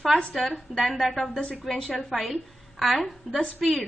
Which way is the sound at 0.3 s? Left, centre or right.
Centre.